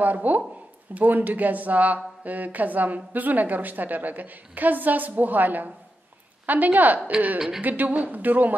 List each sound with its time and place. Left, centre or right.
0.0 s a woman's voice: right
7.3 s a woman's voice: centre
7.6 s a woman's voice: right